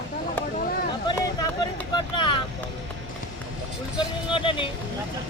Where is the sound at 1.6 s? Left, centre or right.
Centre.